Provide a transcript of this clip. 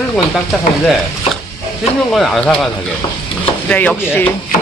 건 딱딱한데 씹는 건 아삭아삭해. 네, 역시.